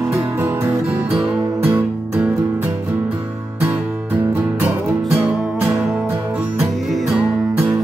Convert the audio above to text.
You gone. Walk softly on.